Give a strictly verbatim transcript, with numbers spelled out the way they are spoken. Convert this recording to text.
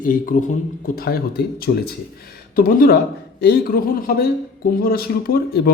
এই গ্রহণ কোথায় হতে চলেছে। তো বন্ধুরা, এই গ্রহণ হবে কুম্ভ রাশির উপর এবং।